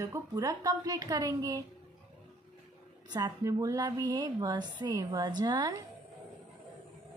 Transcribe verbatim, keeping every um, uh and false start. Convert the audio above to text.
को पूरा कंप्लीट करेंगे। साथ में बोलना भी है। व से वजन।